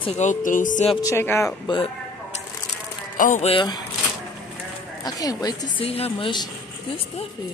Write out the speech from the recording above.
To go through self-checkout, but oh well. I can't wait to see how much this stuff is.